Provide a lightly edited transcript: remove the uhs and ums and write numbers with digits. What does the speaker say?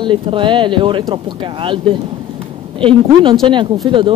Alle 3, le ore troppo calde, e in cui non c'è neanche un filo d'ombra.